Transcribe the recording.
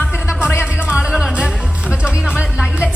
കാത്തിരുന്ന കുറെ അധികം ആളുകളുണ്ട്. അപ്പൊ ടോബി, നമ്മൾ ലൈല.